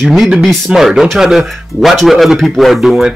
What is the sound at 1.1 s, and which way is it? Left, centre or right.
A man's voice, centre.